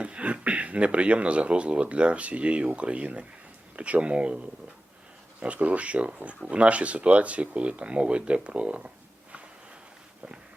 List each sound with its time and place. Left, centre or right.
0.0 s speech: right